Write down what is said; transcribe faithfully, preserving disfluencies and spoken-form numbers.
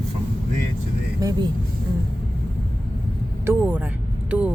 From there to there. Maybe อืมตู้นะตู้.